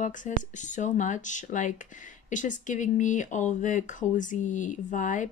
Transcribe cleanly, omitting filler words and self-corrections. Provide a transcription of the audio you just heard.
Boxes so much. Like, it's just giving me all the cozy vibe.